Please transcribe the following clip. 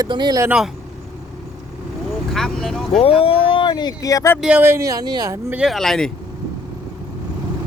ตรงนี้เลยเนาะ โอ้ค่ำเลยเนาะ โอ้ยนี่เกียร์แป๊บเดียวเองเนี่ยไม่เยอะอะไรนี่